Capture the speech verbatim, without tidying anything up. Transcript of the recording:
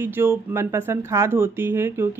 जो मनपसंद खाद होती है, क्योंकि।